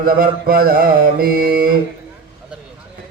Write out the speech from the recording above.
సమర్పయామి.